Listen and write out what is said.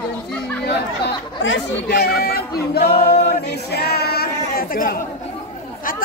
Siapa Presiden Indonesia? Tegak.